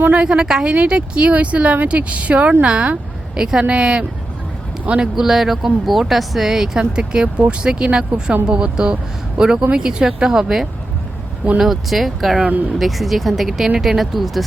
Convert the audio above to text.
মনে হয় এখানে কাহিনীটা কি হয়েছিল আমি ঠিক শিওর না। এখানে অনেকগুলো এরকম বোট আছে, এখান থেকে পড়ছে কিনা খুব সম্ভবত ওইরকমই কিছু একটা হবে মনে হচ্ছে, কারণ দেখছি যে এখান থেকে টেনে টেনে তুলতেছে।